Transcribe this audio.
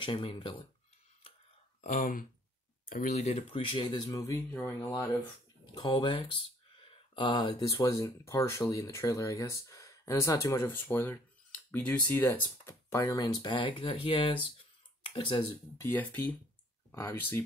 A main villain. I really did appreciate this movie, showing a lot of callbacks. This wasn't partially in the trailer, I guess, and it's not too much of a spoiler. We do see that Spider-Man's bag that he has. It says BFP, obviously.